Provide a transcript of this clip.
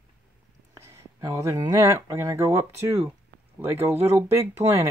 Now, other than that, we're going to go up to Lego LittleBigPlanet.